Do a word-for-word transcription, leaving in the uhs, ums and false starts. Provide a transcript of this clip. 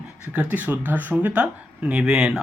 শিক্ষার্থী শ্রদ্ধার সঙ্গে তা নেবেন।